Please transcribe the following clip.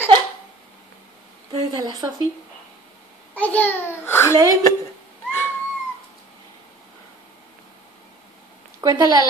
¿Dónde está la Sofi? Allá. ¿Y la Emi? Cuéntale a